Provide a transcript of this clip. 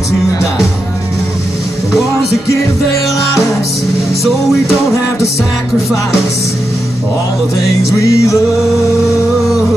Who die, the ones that give their lives so we don't have to sacrifice all the things we love.